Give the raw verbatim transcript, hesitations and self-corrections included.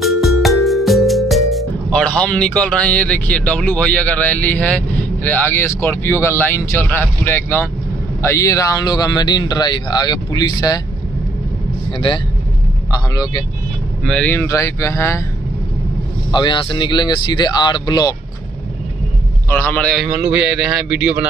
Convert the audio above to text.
और हम निकल रहे हैं, ये देखिए डब्लू भैया का रैली है, आगे स्कॉर्पियो का लाइन चल रहा है पूरा एकदम। और ये रहा हम लोग का मरीन ड्राइव, आगे पुलिस है इधर, हम लोग के मरीन ड्राइव पे हैं। अब यहाँ से निकलेंगे सीधे आर ब्लॉक। और हमारे अभिमन्यु भैया इधर हैं, वीडियो बना।